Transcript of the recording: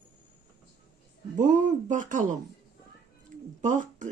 Bu bakalım. Bak.